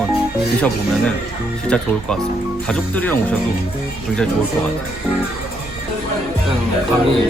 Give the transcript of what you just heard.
드셔보면은 진짜 좋을 것 같습니다. 가족들이랑 오셔도 굉장히 좋을 것 같아요. 일단 감이.